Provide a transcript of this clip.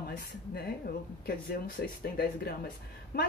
né? Quer dizer, eu não sei se tem 10 gramas, mas